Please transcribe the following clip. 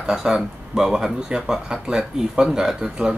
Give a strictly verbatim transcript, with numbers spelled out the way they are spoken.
Atasan, bawahan lu siapa? Atlet. Even nggak atlet.